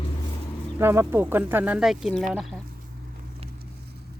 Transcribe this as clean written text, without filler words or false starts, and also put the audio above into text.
เรามาปลูกกันตอนนั้นได้กินแล้วนะคะ